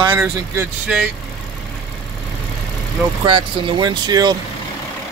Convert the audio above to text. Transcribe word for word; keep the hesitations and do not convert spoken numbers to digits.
Liner's in good shape. No cracks in the windshield.